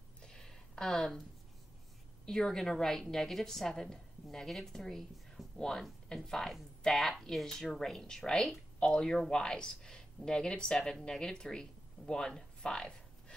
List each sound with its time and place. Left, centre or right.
0.2 s a sound: centre
2.2 s speech: centre
8.7 s speech: centre